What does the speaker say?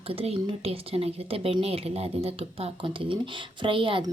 ಹಾಕಿದ್ರೆ ಇನ್ನೂ ಟೇಸ್ಟ್ ಚೆನ್ನಾಗಿರುತ್ತೆ. ಬೆಣ್ಣೆ ಇರಲಿಲ್ಲ, ಅದರಿಂದ ತುಪ್ಪ ಹಾಕ್ಕೊತಿದ್ದೀನಿ. ಫ್ರೈ ಆದಮೇಲೆ.